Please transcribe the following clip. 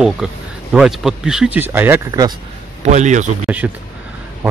Полках. Давайте подпишитесь, а я как раз полезу. Значит,